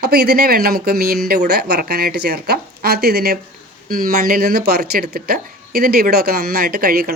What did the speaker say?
അപ്പോൾ ഇതിനെ വേണം നമുക്ക് മീനിന്റെ കൂടെ വറക്കാനായിട്ട് ചേർക്കാം. ആദ്യം ഇതിനെ മണ്ണിൽ നിന്ന് പറിച്ചെടുത്തിട്ട് ഇതിന്റെ ഇവിടെയൊക്കെ നന്നായിട്ട് കഴുകി.